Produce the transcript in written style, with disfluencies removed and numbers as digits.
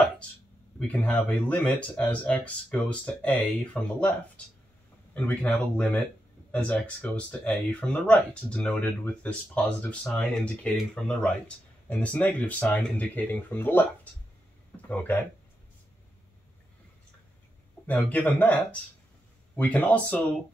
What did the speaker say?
Right. We can have a limit as x goes to a from the left, and we can have a limit as x goes to a from the right, denoted with this positive sign indicating from the right and this negative sign indicating from the left. Okay? Now, given that, we can also